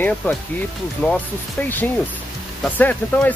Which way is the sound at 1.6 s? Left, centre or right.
Centre.